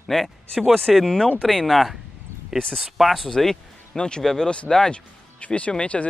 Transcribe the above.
Né? Se você não treinar esses passos aí, não tiver velocidade, dificilmente às